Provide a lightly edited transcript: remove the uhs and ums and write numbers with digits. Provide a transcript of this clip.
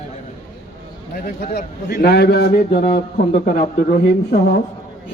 নায়েবে আমির জনাব খন্দকার আব্দুর রহিম সহ।